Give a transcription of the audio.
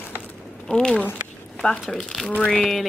Ooh, batter is really